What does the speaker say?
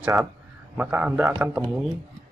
Chart, maka Anda akan temui